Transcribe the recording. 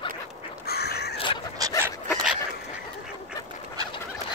(no speech)